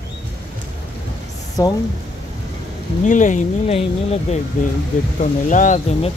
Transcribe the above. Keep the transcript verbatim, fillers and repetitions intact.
Son miles y miles y miles de, de, de toneladas de metros.